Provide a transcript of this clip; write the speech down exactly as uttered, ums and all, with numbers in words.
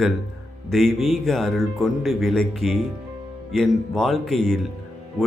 தெய்வீக அருள் கொண்டு விலக்கி என் வாழ்க்கையில்.